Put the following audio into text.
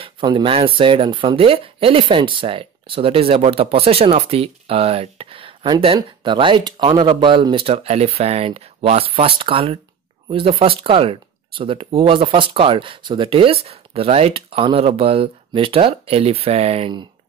From the man side and from the elephant side. So that is about the possession of the hut. And then the Right Honorable Mr. Elephant was first called. Who is the first called? So that who was the first called? So that is the Right Honorable Mr. Elephant.